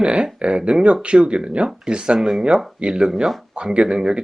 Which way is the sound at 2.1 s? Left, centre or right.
Centre.